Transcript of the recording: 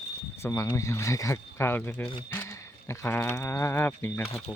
สมังไม่ยังไม่ได้กับข้าวเลย นะครับ นี่นะครับผม